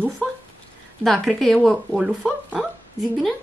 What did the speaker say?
Lufă? Da, cred că e o lufă, a? Zic bine?